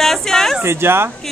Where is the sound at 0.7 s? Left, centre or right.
Right.